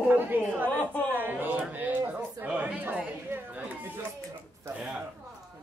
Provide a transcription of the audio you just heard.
Oh man. Anyway. Nice. Yeah.